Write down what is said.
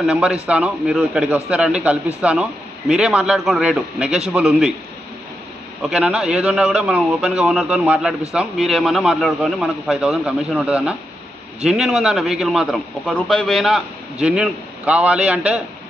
Number ఇస్తాను, మీరు ఇక్కడికి వస్తే రండి, కల్పిస్తాను. మీరే మాట్లాడుకోండి, రేటు నెగోషియబుల్ ఉంది. ఓకేనా? ఏదున్నా కూడా మనం ఓపెన్గా ఓనర్తో మాట్లాడిపిస్తాం. మీరు ఏమన్నా మాట్లాడుకోండి, మనకు 5,000 కమిషన్ ఉంటుందన్న. జెన్యున్ ఉందన్న వెహికల్ మాత్రం, ఒక రూపాయి పోయినా జెన్యున్ కావాలి అంటే.